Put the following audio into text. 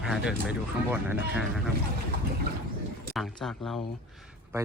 พาเดินไปดูข้างบนแล้วนะครับ หลังจากเรา ไป